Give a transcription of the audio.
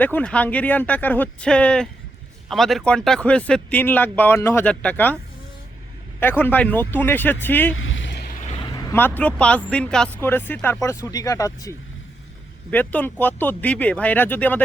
দেখুন, হাঙ্গেরিয়ান টাকার হচ্ছে আমাদের কন্ট্যাক্ট হয়েছে 3,52,000 টাকা। এখন ভাই নতুন এসেছি, মাত্র 5 দিন কাজ করেছি, তারপরে ছুটি কাটাচ্ছি। বেতন কত দিবে ভাই? এরা যদি আমাদের